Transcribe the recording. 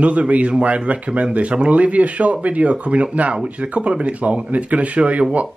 Another reason why I'd recommend this. I'm going to leave you a short video coming up now, which is a couple of minutes long, and it's going to show you what